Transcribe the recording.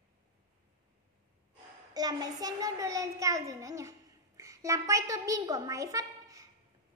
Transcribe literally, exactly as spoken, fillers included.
Làm bánh xe nước đưa lên cao gì nữa nhỉ? Làm quay tua bin của máy phát.